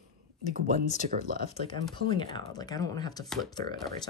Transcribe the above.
Like one sticker left. Like I'm pulling it out. Like I don't want to have to flip through it every time.